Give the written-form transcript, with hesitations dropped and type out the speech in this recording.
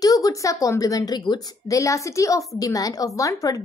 Two goods are complementary goods. The elasticity of demand of one product.